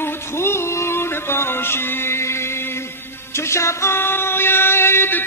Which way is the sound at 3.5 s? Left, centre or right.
Left.